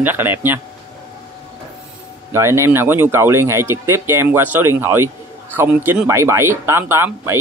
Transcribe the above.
Rất là đẹp nha. Rồi anh em nào có nhu cầu liên hệ trực tiếp cho em qua số điện thoại 0977 88.